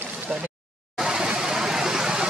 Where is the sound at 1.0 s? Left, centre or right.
Centre.